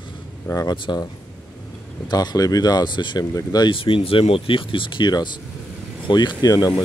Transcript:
რაღაცა დახლები და ასე შემდეგ. და ის ვინც ზემოთ იხდის ქირას, ხო იხდიან ამას.